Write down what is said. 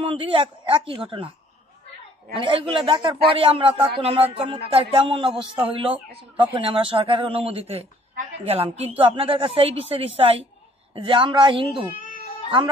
মন্দিরে একই ঘটনা। মানে এইগুলো দেখার পরে আমরা তখন আমরা চমৎকার কেমন অবস্থা হইল, তখন আমরা সরকারের অনুমতিতে গেলাম। কিন্তু আপনাদের কাছে এই বিচারই চাই যে আমরা হিন্দু, আমরা।